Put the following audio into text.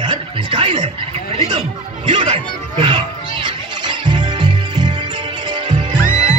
यार, स्टाइल है एकदम हीरो टाइप।